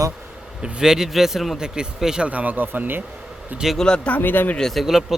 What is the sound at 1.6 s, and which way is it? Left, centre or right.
Speech, centre.